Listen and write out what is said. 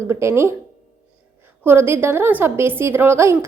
ಬಿಟ್ಟೇನಿ. ಹುರಿದಿದ್ದಂದ್ರೆ ಒಂದು ಸ್ವಲ್ಪ ಬೇಸಿ ಇದ್ರೊಳಗೆ ಹಿಂಗೆ.